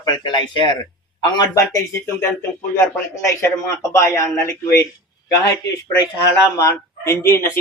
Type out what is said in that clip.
Fertilizer. Ang advantage nitong ganitong foliar fertilizer, mga kabayan, na liquid, kahit i-spray sa halaman, hindi na.